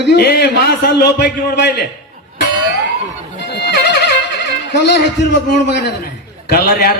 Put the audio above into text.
ಏ ಮಾಸ ಲೋಪೈಕಿ ನೋಡ್ ಬಾ ಇಲ್ಲಿ. ಕಲರ್ ಹೆಚ್ಚಿರ್ಬೇಕು ನೋಡ್ ಮಗನ ಅದನ್ನ. ಕಲರ್ ಯಾರು?